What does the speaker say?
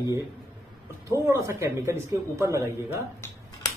और थोड़ा सा केमिकल इसके ऊपर लगाइएगा।